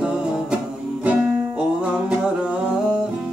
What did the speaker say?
Olanlara.